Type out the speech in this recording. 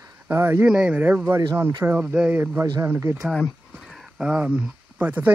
You name it, everybody's on the trail today. Everybody's having a good time. But the thing